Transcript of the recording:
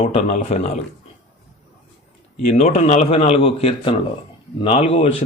144. ఈ 144 కీర్తనలో 4వ వచనం.